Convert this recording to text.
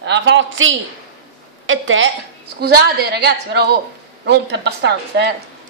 La Fozzi! E te? Scusate ragazzi, però oh, rompe abbastanza, eh.